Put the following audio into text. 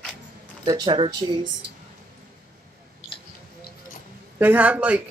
The cheddar cheese. They have like